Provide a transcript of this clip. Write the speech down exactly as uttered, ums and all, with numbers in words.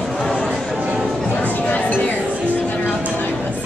She has hair, so she's better off than I was.